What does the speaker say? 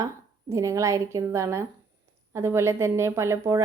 ദിനങ്ങളായിരിക്കുന്നതാണ്. അതുപോലെ തന്നെ പലപ്പോഴായി.